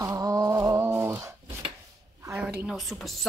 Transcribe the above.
Oh, I already know Super.